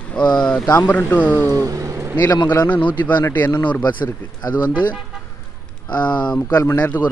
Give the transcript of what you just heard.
Tambaram to நீலமங்கலம்னு 118 என்னன்னு ஒரு bus இருக்குது. அது வந்து முக்கால் மணி நேரத்துக்கு ஒரு.